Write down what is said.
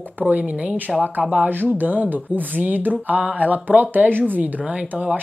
Proeminente, ela acaba ajudando o vidro, ela protege o vidro, né? Então eu acho